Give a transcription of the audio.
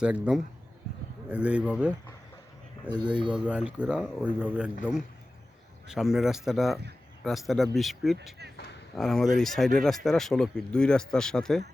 একদম এই যে এইভাবে, এই যে এইভাবে আইল করা, ওইভাবে একদম সামনের রাস্তাটা 20 ফিট, আর আমাদের এই সাইডের রাস্তাটা 16 ফিট, দুই রাস্তার সাথে।